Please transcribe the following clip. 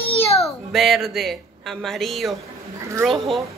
Verde, amarillo, rojo.